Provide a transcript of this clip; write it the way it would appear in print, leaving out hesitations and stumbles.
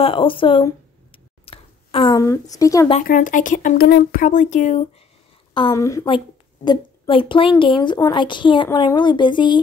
But also, speaking of backgrounds, I'm gonna probably do, like playing games when I can't, when I'm really busy.